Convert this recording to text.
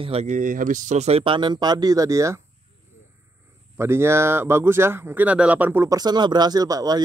Lagi habis selesai panen padi tadi ya. Padinya bagus ya, mungkin ada 80% lah berhasil Pak Wahyu.